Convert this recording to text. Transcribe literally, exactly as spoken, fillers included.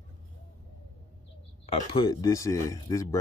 I put this in, this bracket.